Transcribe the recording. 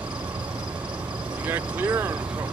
You got a clear or